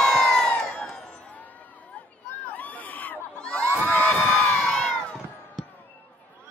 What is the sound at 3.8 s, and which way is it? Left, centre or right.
Crowd, left.